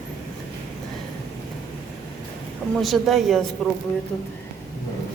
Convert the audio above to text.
А може, дай я спробую тут.